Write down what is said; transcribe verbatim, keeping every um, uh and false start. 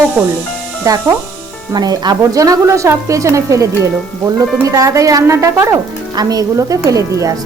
করলো। দেখো, মানে আবর্জনাগুলো সব পেছনে ফেলে দিয়ে এলো। বললো, তুমি তাড়াতাড়ি রান্নাটা করো, আমি এগুলোকে ফেলে দিয়ে আসি।